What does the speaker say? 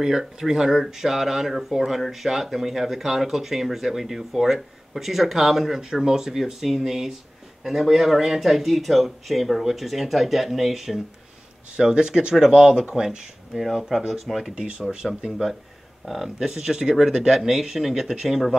300 shot on it or 400 shot. Then we have the conical chambers that we do for it, which these are common. I'm sure most of you have seen these. And then we have our anti-deto chamber, which is anti-detonation. So this gets rid of all the quench. You know, probably looks more like a diesel or something, but this is just to get rid of the detonation and get the chamber